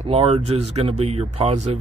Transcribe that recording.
Large is going to be your positive.